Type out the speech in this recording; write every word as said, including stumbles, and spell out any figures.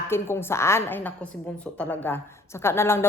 Akin kung saan. Ay nako, si Bunso talaga. Saka na lang daw.